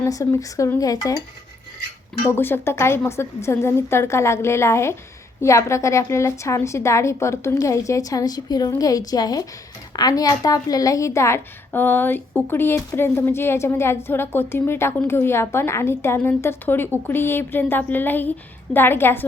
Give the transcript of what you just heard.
असं मिक्स करून घ्यायचं आहे. बघू शकता काही मस्त झणझणीत तडका लागलेला आहे. या प्रकारे आपल्याला छान अशी डाळ ही परतून घ्यायची आहे, छान अशी फिरवून घ्यायची आहे. आणि आता आपल्याला ही डाळ उकडी येईपर्यंत म्हणजे याच्यामध्ये आधी थोडा कोथिंबीर टाकून घेऊया आपण आणि त्यानंतर थोडी उकडी येईपर्यंत आपल्याला ही डाळ गॅसवर.